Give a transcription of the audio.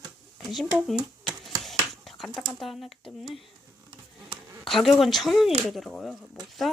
변신법은 다 간단간단하기 때문에 가격은 1,000원이 이러더라고요. 못 사.